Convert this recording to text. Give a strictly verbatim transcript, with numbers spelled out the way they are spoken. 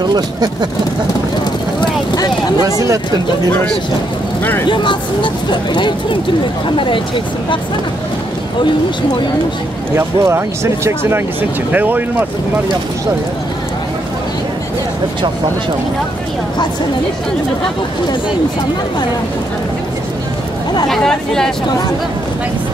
Kırılır. Rezil ettin beni Niloş. Diyorum aslında burayı tüm tüm kameraya çeksin. Baksana. Oyulmuş mu oyulmuş. Ya bu hangisini çeksin hangisini çeksin. Ne oyulması, bunlar yapmışlar ya. Hep çatlamış ama. Kaç senelik kim bilir. Bak o kulede insanlar var ya. Herhalde restoran.